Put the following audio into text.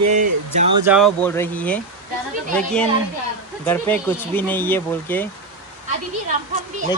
ये जाओ जाओ बोल रही है, लेकिन घर पे कुछ भी नहीं है बोल के। अभी भी रामफल भी।